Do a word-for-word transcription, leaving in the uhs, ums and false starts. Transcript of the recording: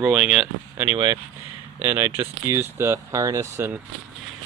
Rowing it anyway, and I just used the harness and